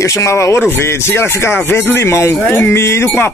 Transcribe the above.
Eu chamava ouro verde, chega, ela ficava verde limão, o milho com a